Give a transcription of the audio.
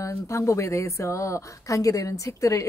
방법에 대해서 관계되는 책들을.